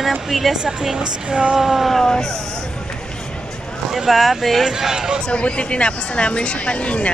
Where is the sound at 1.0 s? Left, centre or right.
Centre.